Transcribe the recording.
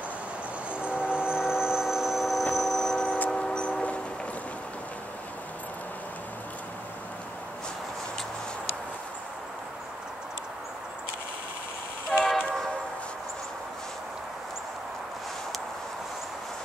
(no speech)